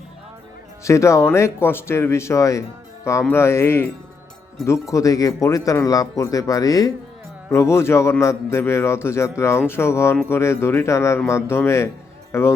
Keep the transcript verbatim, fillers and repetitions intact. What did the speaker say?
সেটা অনেক কষ্টের বিষয়। তো আমরা এই দুঃখ থেকে পরিত্রাণ লাভ করতে পারি প্রভু জগন্নাথ দেবের রথযাত্রা অংশগ্রহণ করে দড়ি টানার মাধ্যমে এবং।